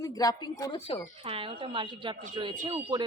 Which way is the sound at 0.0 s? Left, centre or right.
Centre.